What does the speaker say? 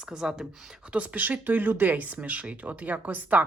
Сказати, хто спішить, той людей смішить. От якось так.